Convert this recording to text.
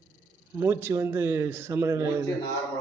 மூச்சு வந்து சமநிலை. மூச்சு நார்மலாக.